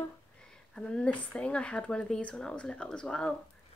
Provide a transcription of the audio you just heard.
And then this thing, I had one of these when I was little as well.